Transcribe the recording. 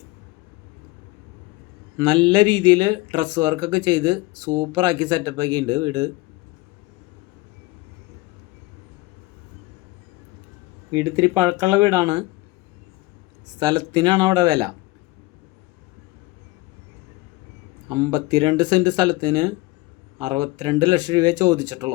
നല്ല രീതിയിൽ ഡ്രസ്സ് വർക്കൊക്കെ ചെയ്ത് സൂപ്പറാക്കി സെറ്റപ്പാക്കിയിട്ടുണ്ട് വീട്. വീട് ഇത്തിരി പഴക്കമുള്ള വീടാണ്. സ്ഥലത്തിനാണ് അവിടെ വില. 52 സെൻറ്റ് സ്ഥലത്തിന് 62 ലക്ഷം രൂപ ചോദിച്ചിട്ടുള്ളൂ.